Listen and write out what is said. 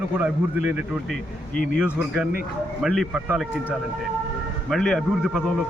కూడా అభివృద్ధి లేనటువంటి ఈ నియోజకవర్గాన్ని మళ్ళీ పట్టాలెక్కించాలంటే, మళ్ళీ అభివృద్ధి పదంలో.